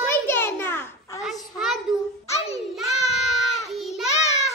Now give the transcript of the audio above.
Koidena. Ashhadu an la ilaha.